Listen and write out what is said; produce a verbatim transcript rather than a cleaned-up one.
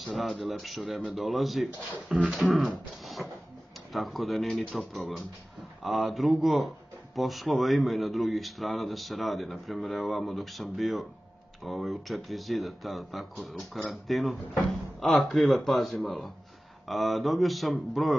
Se radi, lepše vreme dolazi. Tako da nije ni to problem. A drugo, poslova ima i na drugih strana da se radi. Naprimjer, evo vamo dok sam bio ovaj, u četiri zida, ta, tako, u karantinu. A, Krile, pazi malo. A, dobio sam broj.